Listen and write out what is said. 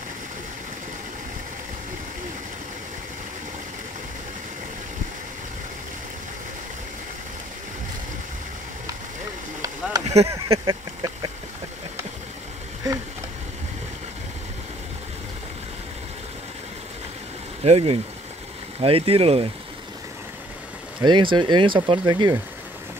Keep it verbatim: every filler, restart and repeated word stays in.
Edwin, ahí tíralo, ve. Ahí en, ese, en esa parte de aquí, ve.